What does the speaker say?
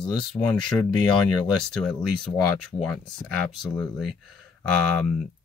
This one should be on your list to at least watch once. Absolutely.